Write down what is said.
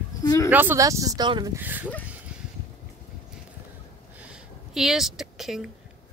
And also, that's just Donovan. He is the king.